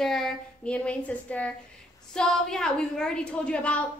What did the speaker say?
Me and Wayne's sister. So yeah, we've already told you about